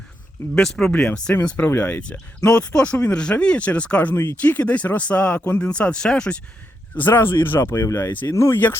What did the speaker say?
Без проблем, з цим він справляється. Ну от то, що він ржавіє через кожну, тільки десь роса, конденсат, ще щось, зразу іржа появляється. Ну, якщо